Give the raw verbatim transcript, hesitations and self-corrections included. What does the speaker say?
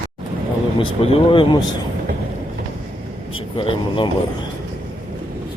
Але ми сподіваємось, чекаємо на мир.